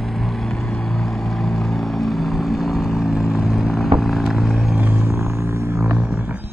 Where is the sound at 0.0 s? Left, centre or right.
Centre.